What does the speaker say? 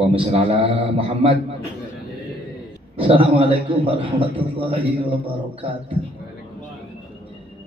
Allahumma shalli ala Muhammad. Assalamualaikum warahmatullahi wabarakatuh.